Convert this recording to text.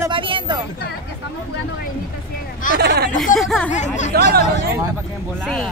Lo va viendo. Estamos jugando gallinita ciega. Sí.